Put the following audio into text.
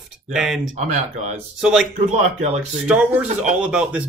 Yeah, and I'm out, guys. So, like, good luck, Galaxy. Star Wars is all about this.